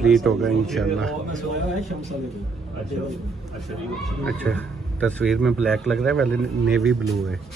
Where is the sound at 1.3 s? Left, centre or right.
Right.